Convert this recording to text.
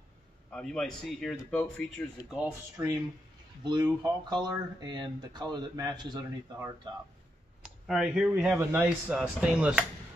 You might see here the boat features the Gulfstream blue hull color and the color that matches underneath the hardtop. All right, here we have a nice stainless